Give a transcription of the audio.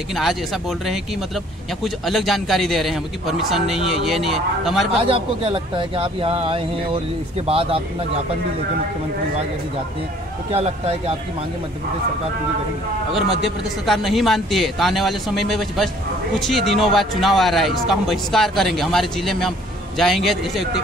लेकिन आज ऐसा बोल रहे हैं कि मतलब यहाँ कुछ अलग जानकारी दे रहे हैं कि परमिशन नहीं है, ये नहीं है। तो हमारे पास आज आपको क्या लगता है कि आप यहाँ आए हैं और इसके बाद आप अपना ज्ञापन भी लेके मुख्यमंत्री विभाग यदि जाते हैं तो क्या लगता है कि आपकी मांगे मध्य प्रदेश सरकार पूरी करेगी? अगर मध्य प्रदेश सरकार नहीं मानती है तो आने वाले समय में बस कुछ ही दिनों बाद चुनाव आ रहा है, इसका हम बहिष्कार करेंगे। हमारे जिले में हम जाएंगे, जैसे।